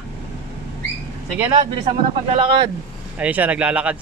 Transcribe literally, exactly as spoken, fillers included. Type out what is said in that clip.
Sige na, bilisan mo na paglalakad. Ayun siya, naglalakad.